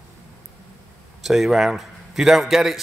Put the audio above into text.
See you round. If you don't get it,